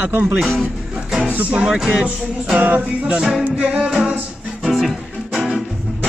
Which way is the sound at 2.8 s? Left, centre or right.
Right.